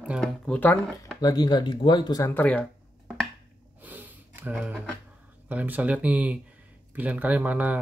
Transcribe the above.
Nah, kebetulan lagi nggak di gua itu center ya. Nah, kalian bisa lihat nih pilihan kalian mana.